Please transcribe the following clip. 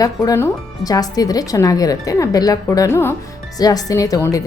ಕೂಡ ಜಾಸ್ತಿ ಇದ್ದರೆ ಚೆನ್ನಾಗಿರುತ್ತೆ. ನಾನು ಬೆಲ್ಲ ಕೂಡ ಜಾಸ್ತಿನೇ ತೊಗೊಂಡಿದ್ದೀನಿ.